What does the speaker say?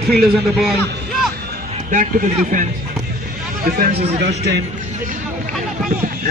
Fielders on the ball. Back to the defense. Defense is rushed in.